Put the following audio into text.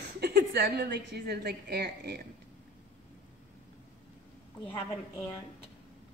It sounded like she said like ant ant. We have an ant.